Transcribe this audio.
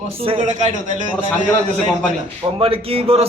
Sunglass দিছে company. Company কি বড়।